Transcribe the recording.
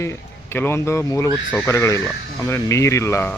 ಕೆಲವೊಂದು ಮೂಲಭೂತ ಸೌಕರ್ಯಗಳಿಲ್ಲ, ಅಂದರೆ ನೀರಿಲ್ಲ.